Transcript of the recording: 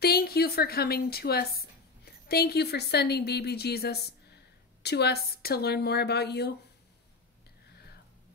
Thank you for coming to us. Thank you for sending baby Jesus to us to learn more about you.